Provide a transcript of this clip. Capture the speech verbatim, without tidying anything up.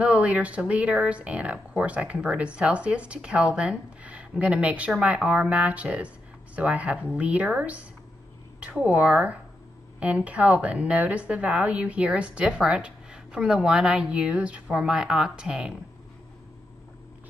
Milliliters to liters, and of course I converted Celsius to Kelvin. I'm gonna make sure my R matches. So I have liters, Torr, and Kelvin. Notice the value here is different from the one I used for my octane.